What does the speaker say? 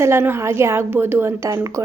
ಸಲನೂ ಹಾಗೆ ಆಗ್ಬೋದು ಅಂತ.